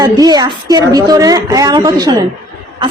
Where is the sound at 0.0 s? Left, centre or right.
Centre.